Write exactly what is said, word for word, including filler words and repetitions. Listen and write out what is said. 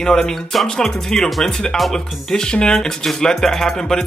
You know what I mean? So I'm just gonna continue to rinse it out with conditioner and to just let that happen. But it's